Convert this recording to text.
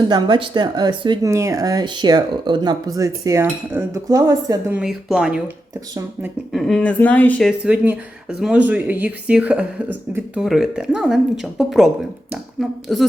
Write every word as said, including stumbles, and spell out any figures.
Да, бачите, е, сьогодні е, ще одна позиція е, доклалася до моїх планів. Так що не, не знаю, що я сьогодні зможу їх всіх відтворити. Ну, але нічого, попробую. Так, ну.